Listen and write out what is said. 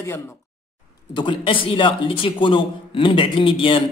ديال النقط. دوك الأسئلة اللي تيكونوا من بعد المبيان.